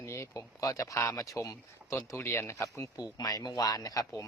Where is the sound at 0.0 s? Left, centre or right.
Left.